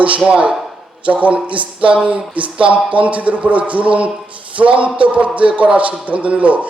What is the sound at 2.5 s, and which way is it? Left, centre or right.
Speech, right.